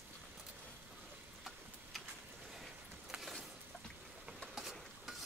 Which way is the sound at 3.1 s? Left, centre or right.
Centre.